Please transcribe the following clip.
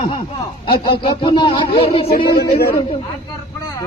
ಕಪ್ಪನ್ನ ಆಟಗಾರರಿಗೆ ಕೊಡಿ.